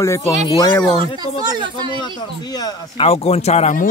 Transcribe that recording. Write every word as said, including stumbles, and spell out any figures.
Con huevos. Es como que se come una tortilla así. O con charamusca.